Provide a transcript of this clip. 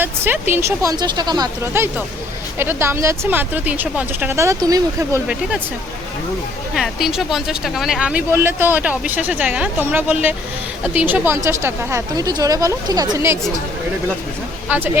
যাচ্ছে 350 টাকা মাত্র, তাই তো? এটার দাম যাচ্ছে মাত্র 350 টাকা। দাদা তুমি মুখে বলবে, ঠিক আছে? হ্যাঁ, 350 টাকা, মানে আমি বললে তো এটা অবিশ্বাসের জায়গা না, তোমরা বললে 350 টাকা। হ্যাঁ, তুমি একটু জোরে বলো, ঠিক আছে। নেক্সট। এটা ব্লাউজ পিস। হ্যাঁ। আচ্ছা।